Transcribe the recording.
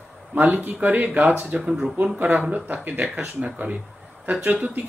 মালি কি করে? গাছ যখন রোপণ করা হলো তাকে দেখাশোনা করে, তার চতুর্দিকে।